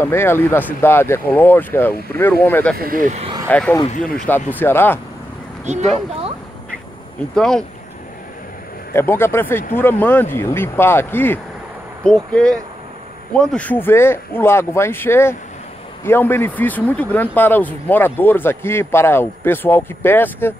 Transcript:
Também ali da cidade ecológica, o primeiro homem a defender a ecologia no estado do Ceará. Então, é bom que a prefeitura mande limpar aqui, porque quando chover, o lago vai encher e é um benefício muito grande para os moradores aqui, para o pessoal que pesca.